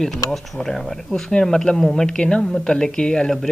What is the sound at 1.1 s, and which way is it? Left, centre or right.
Speech, left.